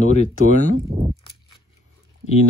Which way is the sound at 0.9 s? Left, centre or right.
Right.